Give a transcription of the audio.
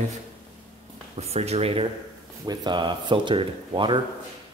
Refrigerator with filtered water.